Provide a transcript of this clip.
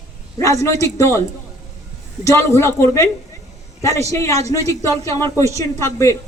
রাজনৈতিক দল জল ঘোলা করবেন, তাহলে সেই রাজনৈতিক দলকে আমার কোয়েশ্চেন থাকবে।